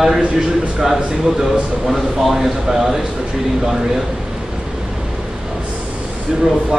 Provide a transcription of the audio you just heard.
Providers usually prescribe a single dose of one of the following antibiotics for treating gonorrhea. Ciprofloxacin.